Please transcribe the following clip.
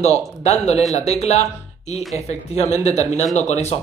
Dándole en la tecla y efectivamente terminando con esos